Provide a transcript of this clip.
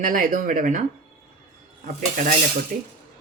எண்ணெய்லாம் எதுவும் விட வேணாம், அப்படியே கடாயில் கொட்டி.